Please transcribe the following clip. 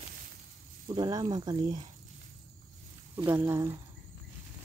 Udah lama kali ya. Udah lama.